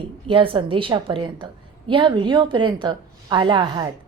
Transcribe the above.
या संदेशापर्यंत, या व्हिडिओपर्यंत आला आहात.